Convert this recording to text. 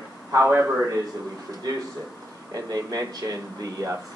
however it is that we produce it. And they mentioned the